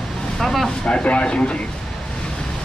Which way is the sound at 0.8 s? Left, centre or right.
Left.